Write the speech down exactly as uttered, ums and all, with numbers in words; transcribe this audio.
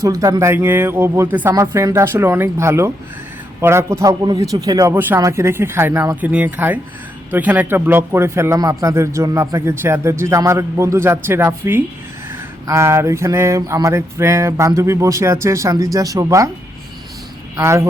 সুলতান ডাইংয়ে ও বলতেছে আমার ফ্রেন্ডরা আসলে অনেক ভালো, ওরা কোথাও কোনো কিছু খেলে অবশ্যই আমাকে রেখে খায় না, আমাকে নিয়ে খায়। তো এখানে একটা ব্লগ করে ফেললাম আপনাদের জন্য, আপনাকে শেয়ার দিচ্ছি। আমার বন্ধু যাচ্ছে রাফি, আর ওইখানে আমার এক বান্ধবী বসে আছে সান্দিজা শোভা, আর।